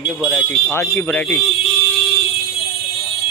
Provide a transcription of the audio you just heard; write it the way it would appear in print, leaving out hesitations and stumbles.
ये वैरायटी आज की वैरायटी।